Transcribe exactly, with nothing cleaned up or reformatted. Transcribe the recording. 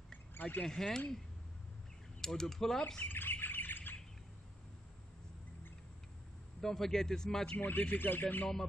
I can hang or do pull-ups. Don't forget, it's much more difficult than normal.